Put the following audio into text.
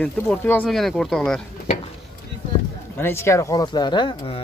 Endi borti yozilgan ekan, o'rtoqlar. Mana ichkari holatlari.